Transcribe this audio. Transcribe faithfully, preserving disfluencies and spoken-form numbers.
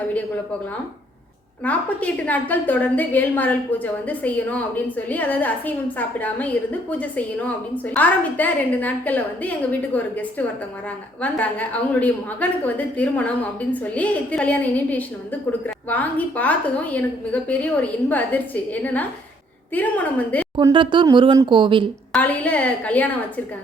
வீடியோக்குள்ளே போகலாம். நாற்பத்தி எட்டு நாட்கள் தொடர்ந்து வேல்மாறல் பூஜை வந்து செய்யணும் அப்படின்னு சொல்லி, அதாவது அசைவம் சாப்பிடாம இருந்து பூஜை செய்யணும் அப்படின்னு சொல்லி ஆரம்பித்த ரெண்டு நாட்கள்ல வந்து எங்க வீட்டுக்கு ஒரு கெஸ்ட் ஒருத்தவங்க வராங்க. வந்தாங்க. அவங்களுடைய மகனுக்கு வந்து திருமணம் அப்படின்னு சொல்லி கல்யாண இன்விடேஷன் வந்து கொடுக்குறாங்க. வாங்கி பார்த்ததும் எனக்கு மிகப்பெரிய ஒரு இன்ப அதிர்ச்சி என்னன்னா, திருமணம் வந்து குன்றத்தூர் முருகன் கோவில் காலையில கல்யாணம் வச்சிருக்காங்க.